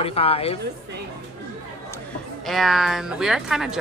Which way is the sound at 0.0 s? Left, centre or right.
Centre.